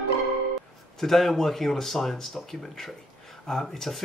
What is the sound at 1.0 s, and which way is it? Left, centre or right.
Speech, centre.